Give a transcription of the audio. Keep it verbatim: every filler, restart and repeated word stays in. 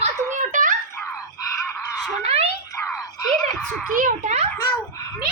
তুমি ওটা? সোনাই, কি দেখছো? কি ওটা?